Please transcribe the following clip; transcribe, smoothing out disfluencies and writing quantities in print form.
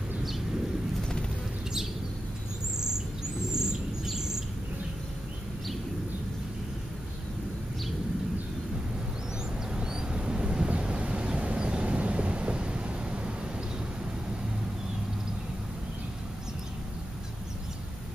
(no speech)